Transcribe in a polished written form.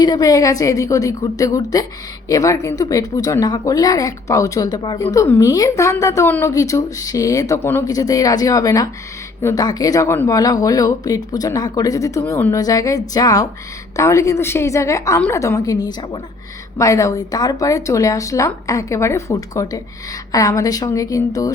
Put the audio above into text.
খিদে পেয়ে গেছে এদিক ওদিক ঘুরতে ঘুরতে। এবার কিন্তু পেট পুজো না করলে আর এক পাও চলতে পারবো। কিন্তু মেয়ের ধান্দা তো অন্য কিছু, সে তো কোনো কিছুতেই রাজি হবে না। কিন্তু তাকে যখন বলা হলো পেট পুজো না করে যদি তুমি অন্য জায়গায় যাও তাহলে কিন্তু সেই জায়গায় আমরা তোমাকে নিয়ে যাব না। By the way, তারপরে চলে আসলাম একেবারে ফুড কোর্টে। আর আমাদের সঙ্গে কিন্তু